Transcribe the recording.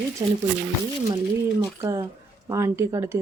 చనిపోయింది. మళ్ళీ మొక్క మా ఆంటీ కాడ.